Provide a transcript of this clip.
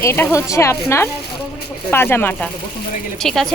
এটা হচ্ছে আপনার পাজামাটা, ঠিক আছে।